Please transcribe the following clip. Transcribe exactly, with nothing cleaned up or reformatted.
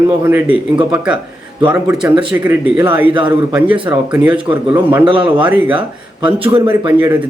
జగన్మోహన్ రెడ్డి, ఇంకో పక్క ద్వారంపూడి చంద్రశేఖర్ రెడ్డి, ఇలా ఐదు ఆరుగురు పనిచేస్తారు ఒక్క నియోజకవర్గంలో. మండలాల వారీగా పంచుకొని మరి పనిచేయడం అయితే.